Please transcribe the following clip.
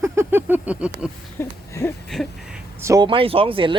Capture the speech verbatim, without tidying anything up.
โซ่ไม้สองเส้นเลย.